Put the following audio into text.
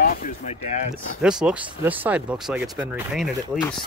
Is my dad's. This side looks like it's been repainted at least.